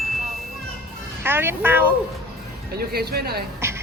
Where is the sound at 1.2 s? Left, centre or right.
Centre.